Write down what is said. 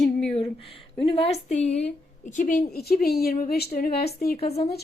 Bilmiyorum. Üniversiteyi 2025'te üniversiteyi kazanacak.